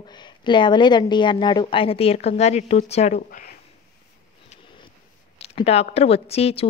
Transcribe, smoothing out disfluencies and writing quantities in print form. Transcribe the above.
లేవలేదండి అన్నాడు. ఆయన దీర్ఘంగా నిట్టూర్చాడు. డాక్టర్ వచ్చి